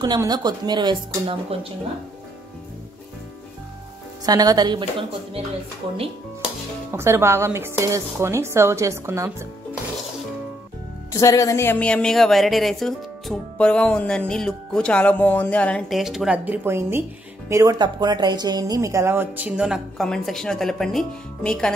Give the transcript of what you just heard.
ముందు కొత్తిమీర వేసుకుందాం. కొంచెంగా సన్నగా తరిగి పెట్టుకొని కొత్తిమీర వేసుకోండి. ఒకసారి బాగా మిక్స్ చేసుకొని సర్వ్ చేసుకుందాం. చూసారు కదండి, ఎమ్మీ ఎమ్మీగా వెరైటీ రైస్ సూపర్గా ఉందండి. లుక్ చాలా బాగుంది, అలానే టేస్ట్ కూడా అద్దరిపోయింది. మీరు కూడా తప్పకుండా ట్రై చేయండి. మీకు ఎలా వచ్చిందో నాకు కామెంట్ సెక్షన్లో తెలపండి. మీకు.